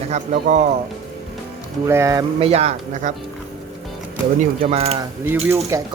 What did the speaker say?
นะครับ แล้วก็ ดูแลไม่ยากนะครับ เดี๋ยววันนี้ผมจะมารีวิวแกะ